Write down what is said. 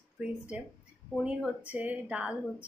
ফিস্টে। পনির হচ্ছে, ডাল হচ্ছে।